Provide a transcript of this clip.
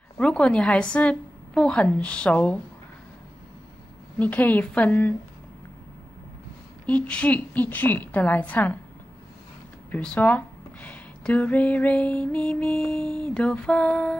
如果你还是不很熟，你可以分一句一句的来唱，比如说，哆瑞瑞咪咪哆发。